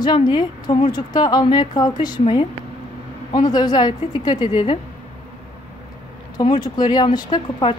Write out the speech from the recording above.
Alacağım diye tomurcukta almaya kalkışmayın. Ona da özellikle dikkat edelim. Tomurcukları yanlışlıkla